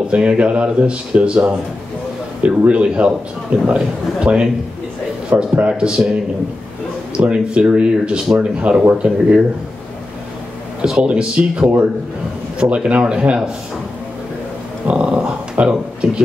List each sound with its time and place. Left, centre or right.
0.1 s speech: right
5.5 s speech: right
7.2 s speech: right
10.8 s speech: centre
14.9 s speech: right